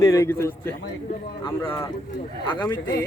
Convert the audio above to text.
আমরা আগামীতে।